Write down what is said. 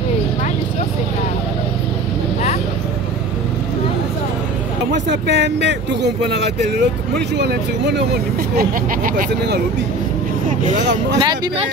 Mwasi ya pembe tokomponaka te lelo moni jour wana biso moni yango ndimi siko mopase ndenge alobi. Nabima.